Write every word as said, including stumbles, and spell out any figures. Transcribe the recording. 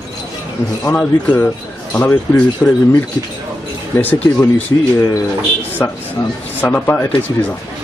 On a vu qu'on avait prévu, prévu mille kits, mais ce qui est venu ici, euh, ça ça n'a pas été suffisant.